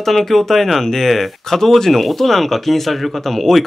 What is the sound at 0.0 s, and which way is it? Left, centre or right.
Speech, centre.